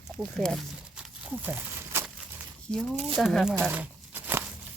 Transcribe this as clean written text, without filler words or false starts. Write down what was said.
คู่แฝด คู่แฝดเขียวสวยมากเลย